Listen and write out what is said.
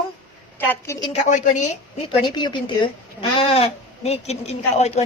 จากกินอินคาออยตัวนี้ นี่ตัวนี้พี่ยุพินถือ นี่กินอินคาออยตัว